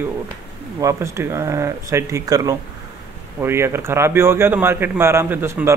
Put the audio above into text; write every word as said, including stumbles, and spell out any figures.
और वापस सही ठीक कर लूँ। और ये अगर ख़राब भी हो गया तो मार्केट में आराम से दस पंद्रह।